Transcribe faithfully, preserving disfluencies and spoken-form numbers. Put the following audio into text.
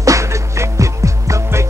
Addicted. The fake.